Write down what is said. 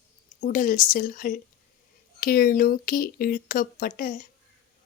உடல் செல்கள் கீழ்நோக்கி இழுக்கப்பட.